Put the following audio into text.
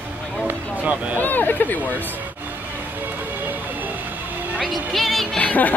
It's not bad. It could be worse. Are you kidding me?